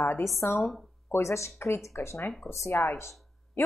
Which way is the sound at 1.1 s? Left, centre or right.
Left.